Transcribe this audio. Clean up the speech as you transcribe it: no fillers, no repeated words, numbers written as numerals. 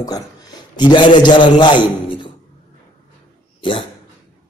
Tidak ada jalan lain gitu. Ya.